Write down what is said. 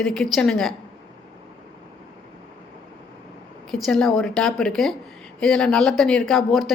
இது கிச்சனுங்க. கிச்சனில் ஒரு டேப் இருக்குது. இதில் நல்ல தண்ணி இருக்கா, போர்.